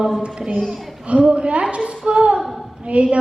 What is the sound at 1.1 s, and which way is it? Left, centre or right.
Speech, right.